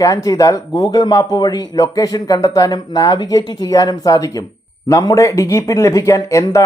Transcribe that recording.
Scan ചെയ്താൽ Google map വഴി location കണ്ടെത്താനും നാവിഗേറ്റ് ചെയ്യാനും സാധിക്കും. നമ്മുടെ ഡിജിപിൻ ലഭിക്കാൻ എന്താണ്